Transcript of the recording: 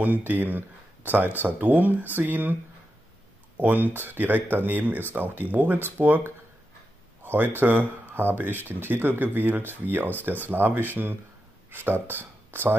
Und den Zeitzer Dom sehen und direkt daneben ist auch die Moritzburg. Heute habe ich den Titel gewählt, wie aus der slawischen Stadt